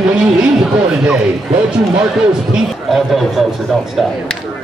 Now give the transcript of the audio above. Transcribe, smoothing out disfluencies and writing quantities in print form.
When you leave the court today, go to Marco's Pizza. All go, folks, or don't stop.